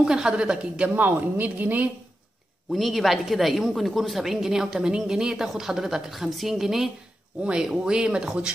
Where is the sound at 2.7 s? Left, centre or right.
Centre.